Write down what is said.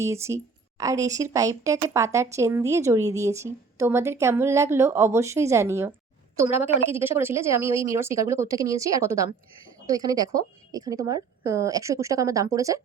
দিয়েছি। আর এসির পাইপটাকে পাতার চেন দিয়ে জড়িয়ে দিয়েছি। তোমাদের কেমন লাগলো অবশ্যই জানিও। তোমরা আমাকে অনেকে জিজ্ঞাসা করেছিলে যে আমি ওই মিরর স্টিকারগুলো কোথেকে নিয়েছি আর কত দাম। তো এখানে দেখো, এখানে তোমার 121 টাকা আমার দাম পড়েছে।